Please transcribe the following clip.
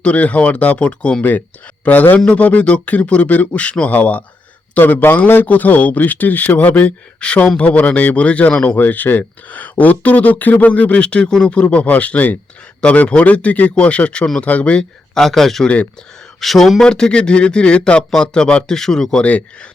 উত্তরের হাওয়ার দাপট কমবে, প্রাধান্য পাবে দক্ষিণ পূর্বের উষ্ণ হাওয়া। তবে বাংলায় কোথাও বৃষ্টির সেভাবে সম্ভাবনা নেই বলে জানানো হয়েছে। উত্তর ও দক্ষিণবঙ্গে বৃষ্টির কোনো পূর্বাভাস নেই, তবে ভোরের দিকে কুয়াশাচ্ছন্ন থাকবে আকাশ জুড়ে। সোমবার থেকে ধীরে ধীরে তাপমাত্রা বাড়তে শুরু করে।